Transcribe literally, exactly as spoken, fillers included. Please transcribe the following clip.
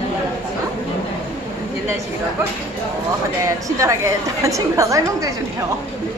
옛날식이라고? 어, 네, 친절하게 또 친구가 설명도 해주네요.